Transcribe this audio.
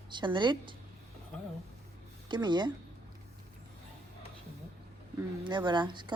Kjenner litt? Ja. Ikke mye. Skjønner. Det er bra. Skal.